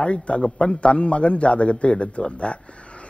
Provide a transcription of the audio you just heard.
தகப்பன் தன் மகன் ஜாதகத்தை எடுத்து வந்தார்.